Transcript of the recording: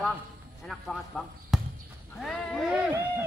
Bang, enak banget, Bang.